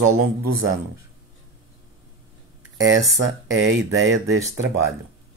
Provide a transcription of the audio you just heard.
Ao longo dos anos. Essa é a ideia deste trabalho.